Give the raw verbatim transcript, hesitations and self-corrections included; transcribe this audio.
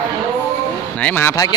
ไหนมหาพระแก้ว